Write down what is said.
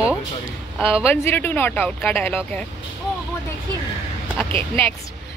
102 not out का dialogue है। वो देखिए। Okay, next.